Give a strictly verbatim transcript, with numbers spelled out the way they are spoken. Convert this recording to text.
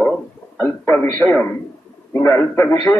அல்ப விஷயம், இந்த அல்ப விஷயம்.